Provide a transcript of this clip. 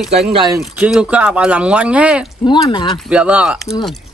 Cái này chị các bạn làm ngon thế. Ngon à? Dạ vâng ạ. Ừ.